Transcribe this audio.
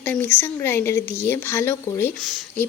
একটা মিক্সার গ্রাইন্ডারে দিয়ে ভালো করে এই